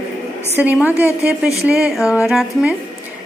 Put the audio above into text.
Cinema गए थे पिछले रात में।